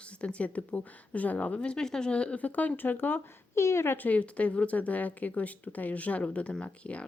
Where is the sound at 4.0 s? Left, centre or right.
Left.